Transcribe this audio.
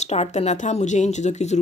Start करना था, मुझे इन चीज़ों की ज़रूरत।